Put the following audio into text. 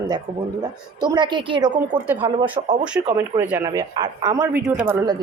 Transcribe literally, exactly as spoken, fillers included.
দেখো বন্ধুরা, তোমরা কে কে এরকম করতে ভালোবাসো অবশ্যই কমেন্ট করে জানাবে। আর আমার ভিডিওটা ভালো লাগলে।